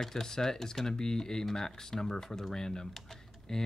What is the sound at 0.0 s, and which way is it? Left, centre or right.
Speech, centre.